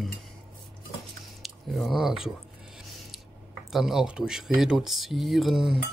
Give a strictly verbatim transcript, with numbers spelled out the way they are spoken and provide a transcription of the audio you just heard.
Ja, also dann auch durch Reduzieren.